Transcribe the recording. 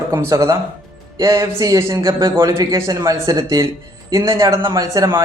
സ്വാഗതം. AFC Asian cup qualification മത്സരത്തിൽ ഇന്ന് നടന്ന മത്സരമാണ്.